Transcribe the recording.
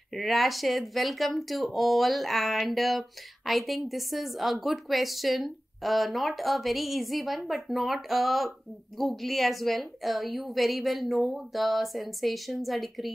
Rashid, welcome to all. And I think this is a good question. Not a very easy one, but not a googly as well. You very well know the sensations are decreased.